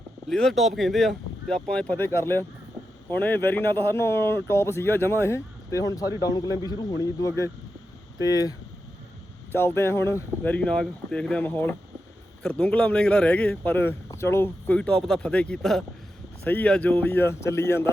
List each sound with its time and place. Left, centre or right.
0.3 s speech: centre